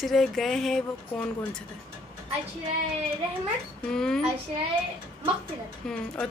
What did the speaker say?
गए हैं वो कौन कौन से थे? अशरा रहमत, अशरा मग़फ़िरत। और।